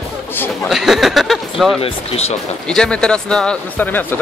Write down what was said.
Siema. No. Zrobimy screenshota. Idziemy teraz na Stare Miasto, tak?